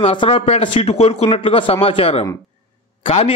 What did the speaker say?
Narasaraopet seat కోరుకున్నట్లుగా సమాచారం. కానీ